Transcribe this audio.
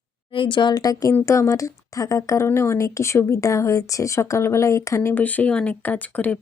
এই জলটা কিন্তু আমার থাকার কারণে অনেকই সুবিধা হয়েছে। সকালবেলা এখানে বসেই অনেক কাজ করে।